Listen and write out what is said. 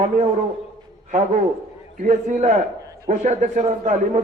ಸ್ವಾಮಿಯವರು ಹಾಗೂ ಕ್ರಿಯಾಶೀಲ ಕೋಶಾಧ್ಯಕ್ಷರಾದಂತಹ.